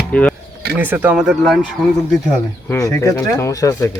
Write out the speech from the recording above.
নিচে তো আমাদের লাইন সংযোগ দিতে হবে, সেক্ষেত্রে সমস্যা আছে কি?